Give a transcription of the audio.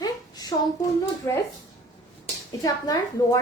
হ্যাঁ, সম্পূর্ণ ড্রেস। এটা আপনার লোয়ার।